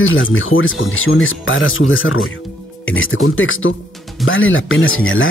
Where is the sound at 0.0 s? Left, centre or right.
Left.